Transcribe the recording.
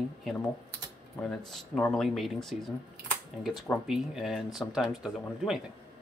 Animal when it's normally mating season and gets grumpy and sometimes doesn't want to do anything.